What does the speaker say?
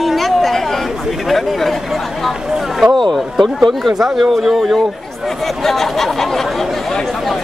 Ô, Tuấn Tuấn cảnh sát vô vô vô.